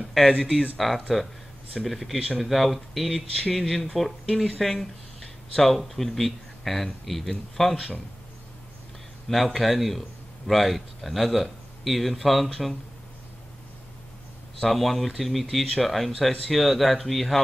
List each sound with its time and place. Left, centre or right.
0.7 s speech: centre
2.1 s speech: centre
2.4 s speech: centre
9.3 s speech: centre
14.6 s speech: centre